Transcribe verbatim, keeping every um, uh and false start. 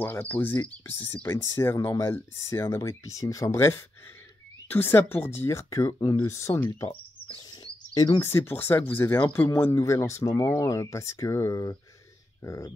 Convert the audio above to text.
Pouvoir la poser, parce que c'est pas une serre normale, c'est un abri de piscine. Enfin bref, tout ça pour dire qu'on ne s'ennuie pas. Et donc c'est pour ça que vous avez un peu moins de nouvelles en ce moment, euh, parce que euh, euh,